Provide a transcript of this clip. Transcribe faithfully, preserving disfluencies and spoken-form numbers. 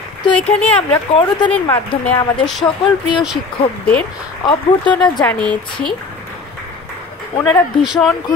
তো এখানে আমরা করতালির মাধ্যমে আমাদের সকল প্রিয় শিক্ষকদের অভ্যর্থনা জানিয়েছি। ওনারা ভীষণ।